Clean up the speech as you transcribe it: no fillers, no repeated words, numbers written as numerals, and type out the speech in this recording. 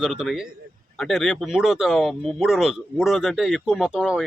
జరుగుతున్నాయి. అంటే రేపు మూడో రోజు అంటే ఎక్కువ మొత్తంలో.